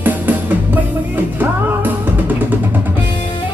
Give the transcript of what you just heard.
ไม่มีทาง